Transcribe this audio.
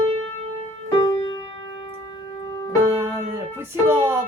날 붙이고.